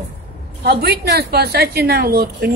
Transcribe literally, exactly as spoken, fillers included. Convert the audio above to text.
Обычная спасательная лодка.